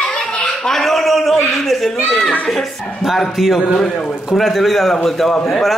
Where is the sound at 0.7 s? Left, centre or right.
Centre.